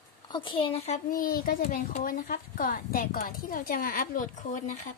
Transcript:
โอเคนะครับ นี่ก็จะเป็นโค้ดนะครับ แต่ก่อนที่เราจะมาอัปโหลดโค้ดนะครับ